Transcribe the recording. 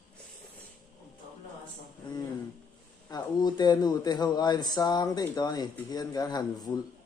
A u te nu te ho aiin sang daih tawh a ni ti hian kan han vulh.